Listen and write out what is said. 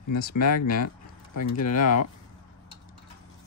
And this magnet, if I can get it out,